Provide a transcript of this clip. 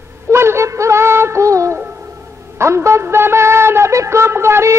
والإطراق. أمضى الزمان بكم غريب.